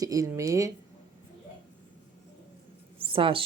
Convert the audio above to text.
İlmeği sağ.